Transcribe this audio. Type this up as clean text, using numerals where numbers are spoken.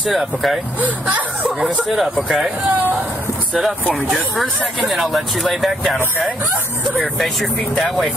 Sit up, okay? You're gonna sit up, okay? Sit up for me just for a second, then I'll let you lay back down, okay? Here, face your feet that way.